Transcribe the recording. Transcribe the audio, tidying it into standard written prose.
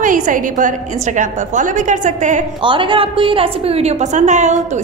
इस आईडी पर इंस्टाग्राम पर फॉलो भी कर सकते हैं। और अगर आपको ये रेसिपी वीडियो पसंद आया हो तो।